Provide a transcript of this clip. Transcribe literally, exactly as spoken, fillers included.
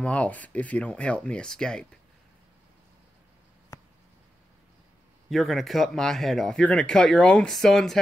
Off if you don't help me escape. You're gonna cut my head off. You're gonna cut your own son's head.